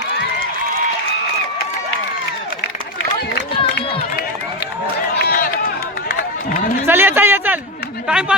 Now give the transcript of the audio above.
चल ये, चल ये, चल, टाइम.